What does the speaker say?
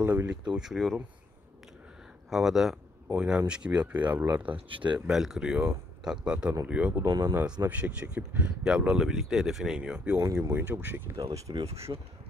Birlikte uçuruyorum. Havada oynarmış gibi yapıyor yavrular da. İşte bel kırıyor, takla atan oluyor. Bu da onların arasında fişek çekip yavrularla birlikte hedefine iniyor. Bir 10 gün boyunca bu şekilde alıştırıyoruz kuşu.